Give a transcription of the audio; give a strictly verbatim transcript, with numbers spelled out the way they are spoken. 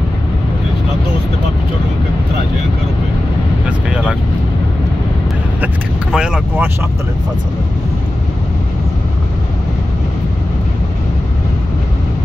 Deci la două sute bat piciorul încă trage, încă rupe. Vezi că e ăla... Vezi că cum e ăla cu A șapte-le în fața lui.